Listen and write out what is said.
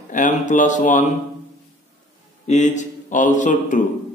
M plus 1 is also true.